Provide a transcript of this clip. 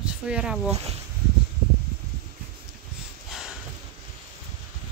Swoje rało.